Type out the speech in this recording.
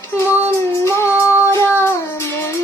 মন মরা মন।